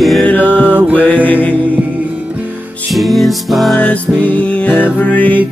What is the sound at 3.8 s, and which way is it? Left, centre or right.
Music, left.